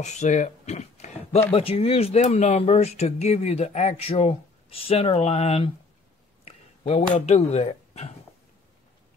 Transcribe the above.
Offset. But you use them numbers to give you the actual center line. Well, we'll do that.